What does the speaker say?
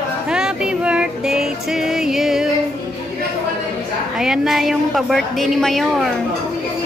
Happy birthday to you. Ayan na yung pa-birthday ni Mayor.